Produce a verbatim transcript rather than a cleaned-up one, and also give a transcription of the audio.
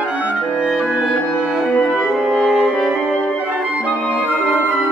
(no speech)